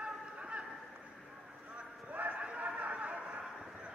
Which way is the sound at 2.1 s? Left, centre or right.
Right.